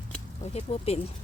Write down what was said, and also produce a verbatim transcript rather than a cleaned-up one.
ข้อยเฮ็ดบ่เป็น